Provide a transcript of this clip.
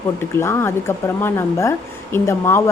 போட்டுக்கலாம். அதுக்கப்புறமா நம்ம இந்த மாவு.